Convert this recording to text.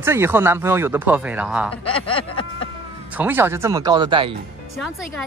这以后男朋友有的破费了哈，从小就这么高的待遇。喜欢这个。